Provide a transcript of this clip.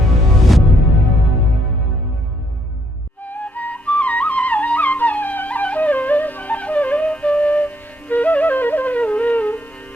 (no speech)